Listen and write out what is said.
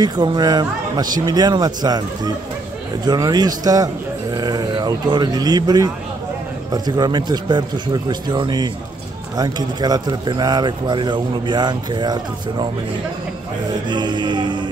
Con Massimiliano Mazzanti, giornalista, autore di libri, particolarmente esperto sulle questioni anche di carattere penale, quali la Uno Bianca e altri fenomeni di